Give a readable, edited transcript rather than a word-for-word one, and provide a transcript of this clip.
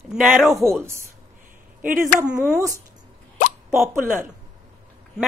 Narrow holes. It is the most popular.